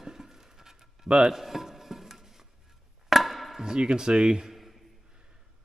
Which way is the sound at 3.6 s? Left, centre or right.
Right.